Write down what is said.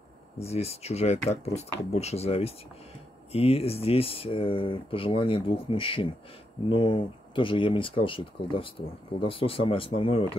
Здесь чужая так, просто больше зависть. И здесь пожелание двух мужчин. Но тоже я бы не сказал, что это колдовство. Колдовство самое основное вот.